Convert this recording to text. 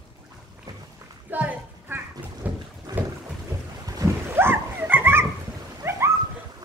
Got it.